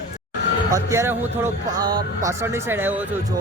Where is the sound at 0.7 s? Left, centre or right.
Centre.